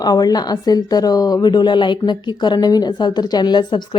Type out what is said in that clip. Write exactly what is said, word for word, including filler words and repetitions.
आवडला असेल तर व्हिडिओला लाईक नक्की करा. नवीन असाल तर चॅनलला सबस्क्राईब.